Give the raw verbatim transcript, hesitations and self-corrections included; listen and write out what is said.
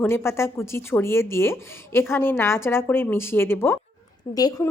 ধনেপাতা কুচি ছড়িয়ে দিয়ে এখানে নাড়াচাড়া করে মিশিয়ে দেব। দেখুন।